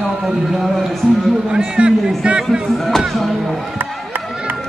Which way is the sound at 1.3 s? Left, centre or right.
Centre.